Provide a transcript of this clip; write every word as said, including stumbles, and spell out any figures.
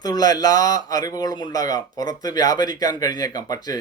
പുറത്തുള്ള എല്ലാ അറിവുകളും ഉണ്ടാകാം, പുറത്ത് വ്യാപരിക്കാൻ കഴിഞ്ഞേക്കാം. പക്ഷേ.